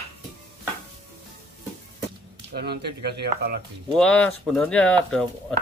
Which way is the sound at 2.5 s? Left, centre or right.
Right.